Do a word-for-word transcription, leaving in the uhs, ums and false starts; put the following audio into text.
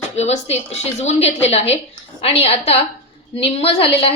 व्यवस्थित शिजवून घेतलेलं आहे आणि आता निम्म झालेलं आहे.